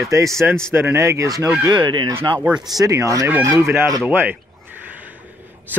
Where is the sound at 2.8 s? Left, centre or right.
Right.